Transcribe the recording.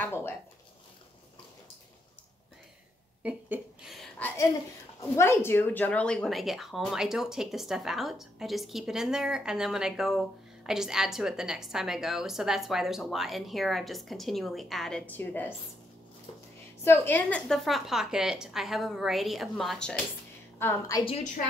With. And what I do generally when I get home, I don't take the stuff out. I just keep it in there, and then when I go, I just add to it the next time I go. So that's why there's a lot in here. I've just continually added to this. So in the front pocket, I have a variety of matchas. I do travel.